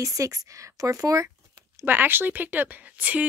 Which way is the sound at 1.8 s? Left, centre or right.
Right.